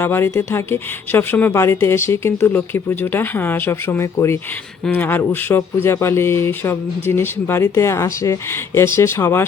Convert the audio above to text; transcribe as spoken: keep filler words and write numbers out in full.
বাড়িতে থাকি, সবসময় বাড়িতে এসেই কিন্তু লক্ষ্মী পুজোটা সবসময় করি। আর উৎসব, পূজাপালি সব জিনিস বাড়িতে আসে, এসে সবার।